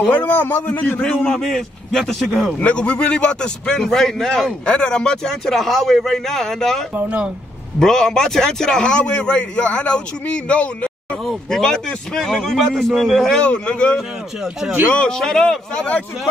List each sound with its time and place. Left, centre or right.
0.1 s a man's voice: left
1.0 s a man's voice: centre
2.6 s a man's voice: centre
4.6 s a man's voice: centre
7.0 s speech: right
7.8 s a man's voice: centre
11.2 s a man's voice: centre
13.4 s a man's voice: centre
13.9 s speech: centre
14.9 s a man's voice: left
15.1 s a man's voice: centre